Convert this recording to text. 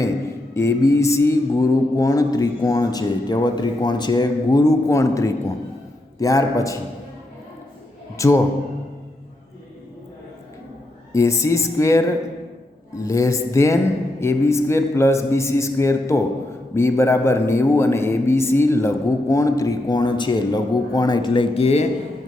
ABC ગુરુકોણ ત્રિકોણ છે. કેવો ત્રિકોણ છે? ગુરુકોણ ત્રિકોણ. ત્યાર પછી જો AC square less than AB square plus BC square, તો બી બરાબર 90 અને એબીસી લઘુકોણ ત્રિકોણ છે. લઘુકોણ એટલે કે